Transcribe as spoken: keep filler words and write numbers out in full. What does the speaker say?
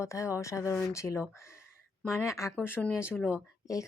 কথায় অসাধারণ ছিল, মানে আকর্ষণীয় ছিল। এই।